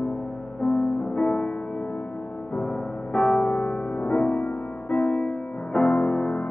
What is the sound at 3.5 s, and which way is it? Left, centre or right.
Music, left.